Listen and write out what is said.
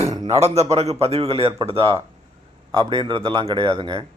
நடந்த பிறகு பதிவுகள் ஏற்படுதா அப்படின்றதெல்லாம் கிடையாதுங்க.